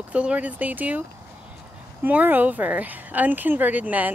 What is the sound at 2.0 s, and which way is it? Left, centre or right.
A woman's voice, right.